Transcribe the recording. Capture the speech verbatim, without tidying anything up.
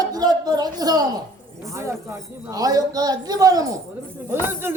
దురాత్మ రాక్షసరామ, ఆ యొక్క అగ్నిబాణము వదులుతుంటే.